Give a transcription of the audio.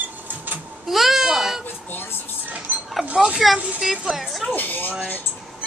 Luke! I broke your MP3 player. So what?